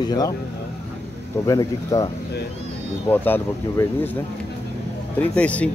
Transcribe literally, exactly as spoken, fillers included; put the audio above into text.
Original? Tô vendo aqui que tá desbotado um pouquinho o verniz, né? trinta e cinco.